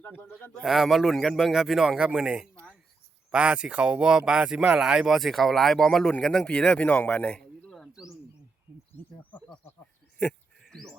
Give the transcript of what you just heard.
มาลุ้นกันเบิ่งครับพี่น้องครับมื้อนี้ ปลาสิเข้าบ่ปลาสิมาหลายบ่สิเข้าหลายบ่มาลุ้นกันทั้งพี่เด้อพี่น้องบ้านนี้